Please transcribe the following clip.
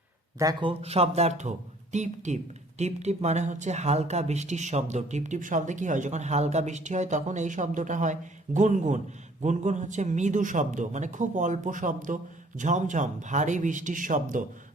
দেখো শব্দার্থ, টিপ টিপ, টিপ টিপ মানে হচ্ছে হালকা বৃষ্টির শব্দ। টিপ টিপ শব্দে কি হয়? যখন হালকা বৃষ্টি হয় তখন এই শব্দটা হয়। গুনগুন, গুনগুন হচ্ছে মৃদু শব্দ, মানে খুব অল্প শব্দ। ঝমঝম ভারী বৃষ্টির শব্দ।